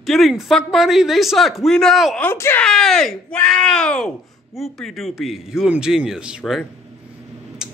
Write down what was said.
Getting fuck money, they suck. We know. Okay. Wow. Whoopie doopie. You am genius, right?